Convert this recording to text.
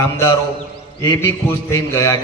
કામદારો એ બી ખુશ થઈને ગયા.